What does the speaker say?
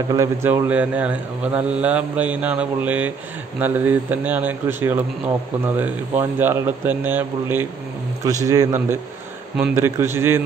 ലഭിച്ച പുള്ളി തന്നെയാണ്. അപ്പോൾ നല്ല ബ്രെയിനാണ് പുള്ളി, നല്ല രീതിയിൽ തന്നെയാണ് കൃഷികളും നോക്കുന്നത്. ഇപ്പോൾ അഞ്ചാറിടത്ത് തന്നെ പുള്ളി കൃഷി ചെയ്യുന്നുണ്ട്. മുന്തിരി കൃഷി ചെയ്യുന്ന.